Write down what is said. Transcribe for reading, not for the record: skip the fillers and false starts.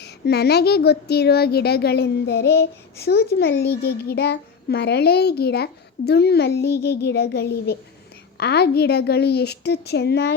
ನನಗೆ ಗೊತ್ತಿರುವ ಗಿಡಗಳೆಂದರೆ ಸೂಜಿ ಮಲ್ಲಿಗೆ ಗಿಡ, ಮರಳೆ ಗಿಡ, ದುಂಡು ಮಲ್ಲಿಗೆ ಗಿಡಗಳಿವೆ. ಆ ಗಿಡಗಳು ಎಷ್ಟು ಚೆನ್ನಾಗಿ.